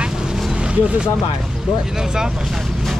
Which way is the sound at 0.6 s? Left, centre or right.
Right.